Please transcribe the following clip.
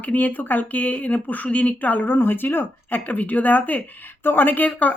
নিয়ে তো কালকে পরশু দিন একটু আলোড়ন হয়েছিল একটা ভিডিও দেওয়াতে, তো অনেকের।